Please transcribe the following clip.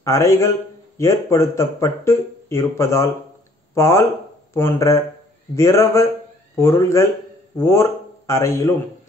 அறைகள் ஏற்படுத்தப்பட்டு இருப்பதால் பால் போன்ற திரவ பொருள்கள் ஓர் அறையிலும்.